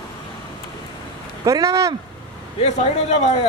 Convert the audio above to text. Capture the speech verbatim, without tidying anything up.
Kareena ma'am. ये side हो जा भाई।